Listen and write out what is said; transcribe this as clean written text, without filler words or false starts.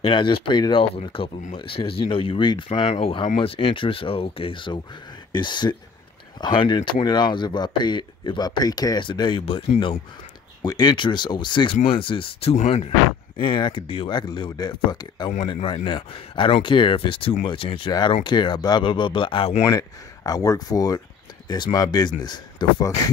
And I just paid it off in a couple of months. Because, you know, you read the fine, oh, how much interest? Oh, okay, so it's $120 if I pay cash today. But, you know, with interest over 6 months, it's $200. Yeah, I could live with that. Fuck it. I want it right now. I don't care if it's too much interest. I don't care. Blah, blah, blah, blah. I want it. I work for it. It's my business. The fuck.